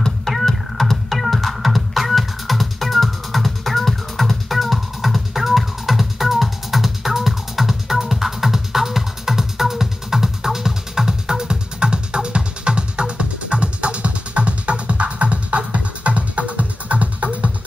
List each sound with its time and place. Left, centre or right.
0.3 s music: centre; by 17.5 s right